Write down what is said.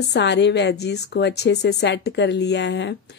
सारे वेजीज को अच्छे से सेट कर लिया है।